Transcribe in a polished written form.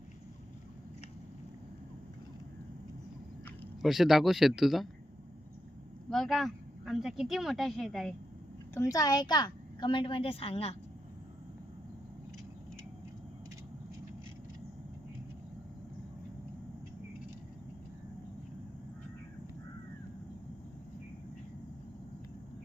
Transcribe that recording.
वर्ष दाखव शेत तुझा. बघा, आमचा किती मोठा शेत आहे. तुमचा आहे का? कमेंटमध्ये सांगा.